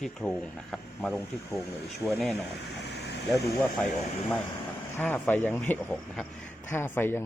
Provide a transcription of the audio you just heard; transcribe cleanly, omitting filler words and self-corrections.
ที่โครงนะครับ มาลงที่โครงเลยชัวร์แน่นอนครับ แล้วดูว่าไฟออกหรือไม่นะครับถ้าไฟยังไม่ออกนะครับ ถ้าไฟยัง